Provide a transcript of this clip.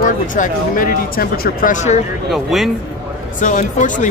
We're tracking humidity, temperature, pressure. We got wind. So unfortunately,